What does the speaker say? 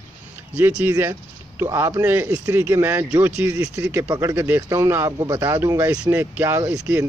ये चीज़ है। तो आपने इस तरीके, मैं जो चीज़ इस तरीके पकड़ के देखता हूँ ना, आपको बता दूंगा इसने क्या इसकी।